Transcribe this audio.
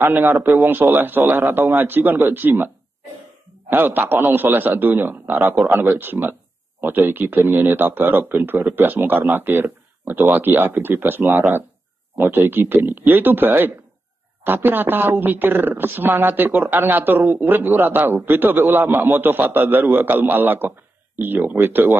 Ning ngarepe wong soleh-soleh ra tau ngaji kan koyo jimat. Ayo takokno wong soleh sak donya, nek ra Quran koyo jimat. Maca iki ben ngene, tabarok ben bebas mungkar nakir. Maca Waqiah ben bebas melarat. Maca iki ben iki. Ya itu baik. Tapi ra tau mikir semangat Quran ngatur urip iku ora tau. Beda mek ulama maca fatadzaruha kal mu'allaqah. Iya, wedok.